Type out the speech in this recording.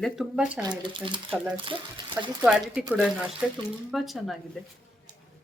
ತುಂಬ ಚೆನ್ನಾಗಿದೆ friends colours. ಹಾಗೆ ಕ್ವಾಲಿಟಿ ಕೂಡ ಅಷ್ಟೇ ತುಂಬ ಚೆನ್ನಾಗಿದೆ.